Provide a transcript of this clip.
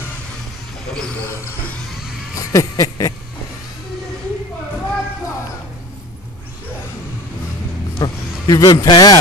You've been passed.